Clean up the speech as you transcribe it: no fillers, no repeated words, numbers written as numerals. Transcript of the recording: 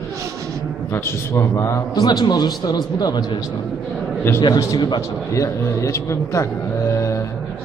Dwa, trzy słowa. To znaczy możesz to rozbudować, wiesz, no. Wiesz, Jakoś ci wybaczę. Ja ci powiem tak.